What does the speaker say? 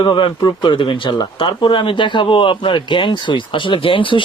ওইভাবে আমি প্রুভ করে দেবো ইনশাল্লাহ। তারপরে আমি দেখাবো আপনার গ্যাং সুইচ। আসলে গ্যাং সুইচ।